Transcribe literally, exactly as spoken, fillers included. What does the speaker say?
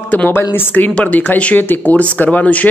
મોબાઈલની સ્ક્રીન પર દેખાય છે તે કોર્સ કરવાનો છે.